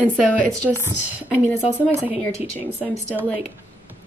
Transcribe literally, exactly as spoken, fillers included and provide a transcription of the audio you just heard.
And so it's just, I mean, it's also my second year teaching, so I'm still like